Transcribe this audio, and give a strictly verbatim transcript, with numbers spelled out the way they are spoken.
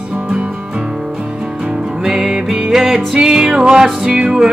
Maybe eighteen was too